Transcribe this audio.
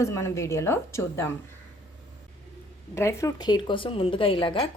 మనం వీడియోలో చూద్దాం. డ్రై ఫ్రూట్ ఖీర్ కోసం ముందుగా ఇలాగా